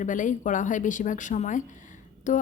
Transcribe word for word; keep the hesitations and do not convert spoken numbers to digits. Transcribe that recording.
বেলায় করা হয় বেশিরভাগ সময়। তো।